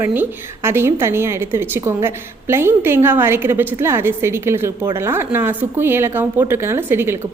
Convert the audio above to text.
பண்ணி அதையும் தனியாக எடுத்து வச்சுக்கோங்க. ப்ளைன் தேங்காவை அரைக்கிற பட்சத்தில் அது செடிகளுக்கு போடலாம். நான் சுக்கும் ஏலக்காவும் போட்டிருக்கனால செடிகளுக்கு.